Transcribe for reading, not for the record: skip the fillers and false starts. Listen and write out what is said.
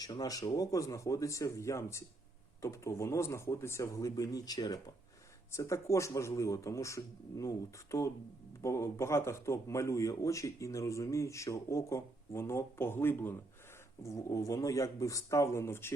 Що наше око знаходиться в ямці, тобто воно знаходиться в глибині черепа. Це також важливо, тому що, ну, багато хто малює очі і не розуміє, що око воно поглиблене, воно якби вставлено в череп.